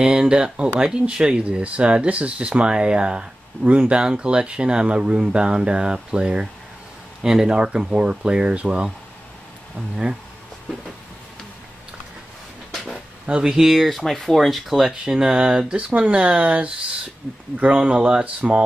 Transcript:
And, oh, I didn't show you this. This is just my Runebound collection. I'm a Runebound player. And an Arkham Horror player as well. On there. Over here is my 4-inch collection. This one has grown a lot smaller.